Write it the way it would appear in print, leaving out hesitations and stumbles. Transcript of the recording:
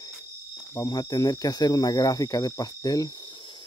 Vamos a tener que hacer una gráfica de pastel.